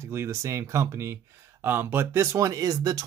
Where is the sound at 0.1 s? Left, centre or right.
Right.